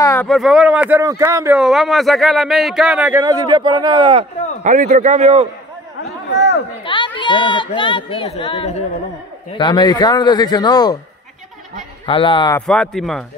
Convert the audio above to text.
Por favor, vamos a hacer un cambio. Vamos a sacar a la mexicana que no sirvió para nada. Árbitro, cambio. Espérese, espérese, espérese, que tiene que hacer el balón. La mexicana decepcionó a la Fátima.